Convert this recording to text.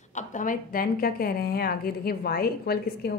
अब हमें then क्या कह रहे हैं आगे, देखिए y equal किसके हो।